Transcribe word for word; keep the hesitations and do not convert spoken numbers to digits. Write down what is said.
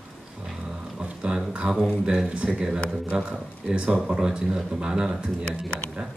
어, 어떠한 가공된 세계라든가 에서 벌어지는 어떤 만화 같은 이야기가 아니라.